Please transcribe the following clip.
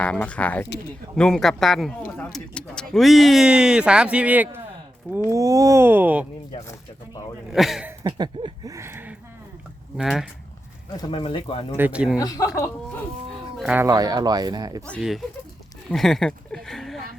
ามมาขายหนุ่มกัปตัน อุ้ย30อีกโอ้ นี่อยากออกจากกระเป๋าอย่างเดียว นะ เอ้ยทำไมมันเล็กกว่าอันนู้น ได้กิน อร่อยอร่อยนะ FC.